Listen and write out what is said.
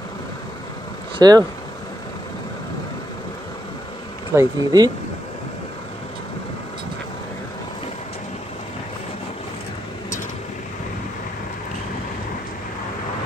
شوف. طلع يديدي.